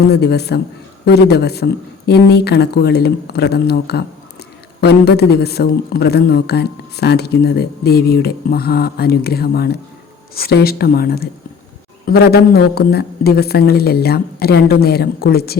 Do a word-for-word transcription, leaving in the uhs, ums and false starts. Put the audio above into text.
മൂന്ന് ദിവസം, ഒരു ദിവസം എന്നീ കണക്കുകളിലും വ്രതം നോക്കാം. ഒൻപത് ദിവസവും വ്രതം നോക്കാൻ സാധിക്കുന്നത് ദേവിയുടെ മഹാ അനുഗ്രഹമാണ്, ശ്രേഷ്ഠമാണത്. വ്രതം നോക്കുന്ന ദിവസങ്ങളിലെല്ലാം രണ്ടു നേരം കുളിച്ച്.